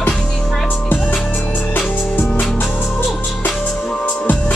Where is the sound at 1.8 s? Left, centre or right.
Centre.